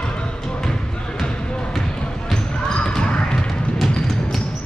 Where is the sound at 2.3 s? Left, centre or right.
Left.